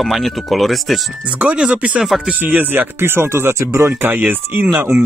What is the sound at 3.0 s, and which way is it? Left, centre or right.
Speech, right.